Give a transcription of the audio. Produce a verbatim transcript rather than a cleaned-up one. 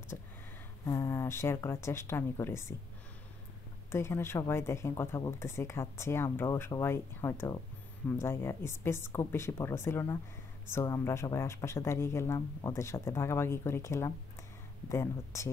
Share করার চেষ্টা আমি করেছি। তো এখানে সবাই দেখেন কথা বলতেছে, খাচ্ছে, আমরাও সবাই হয়তো জায়গা স্পেস খুব বেশি বড় ছিল না, সো আমরা সবাই আশপাশে দাঁড়িয়ে গেলাম, ওদের সাথে ভাগাভাগি করে খেলাম। দেন হচ্ছে।